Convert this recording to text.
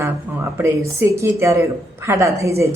આપણે શેકીએ ત્યારે ફાડા થઈ જાય.